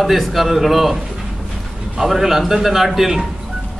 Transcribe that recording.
பங்களாதேஷ்காரர்களோ அவர்கள் அந்தந்த நாட்டில்.